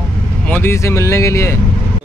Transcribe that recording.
मोदी से मिलने के लिए।